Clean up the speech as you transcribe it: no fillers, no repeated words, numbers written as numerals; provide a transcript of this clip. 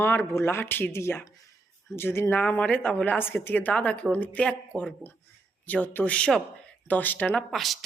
মারবো লাঠি দিয়া। যদি না মারে তাহলে আজকে থেকে দাদাকেও আমি ত্যাগ করব। যত সব 10টা না 5টা।